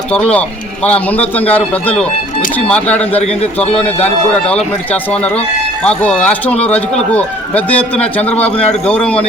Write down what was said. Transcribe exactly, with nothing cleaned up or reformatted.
త్వరలో మన మునిరత్నం గారు పెద్దలు వచ్చి మాట్లాడడం జరిగింది. త్వరలోనే దానికి కూడా డెవలప్మెంట్ చేస్తామన్నారు. మాకు రాష్ట్రంలో రజకులకు పెద్ద ఎత్తున చంద్రబాబు నాయుడు గౌరవం అని.